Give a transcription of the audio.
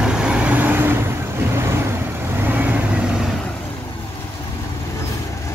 (no speech)